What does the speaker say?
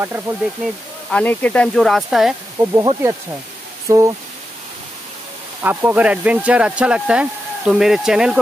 Waterfall देखने आने के टाइम जो रास्ता है वो बहुत ही अच्छा है। सो आपको अगर एडवेंचर अच्छा लगता है तो मेरे चैनल को।